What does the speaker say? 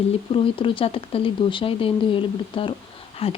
ಎಲ್ಲಿ ಪುರೋಹಿತರು ಜಾತಕದಲ್ಲಿ ದೋಷ ಇದೆ ಎಂದು ಹೇಳಿಬಿಡುತ್ತಾರೋ. ಹಾಗೆ.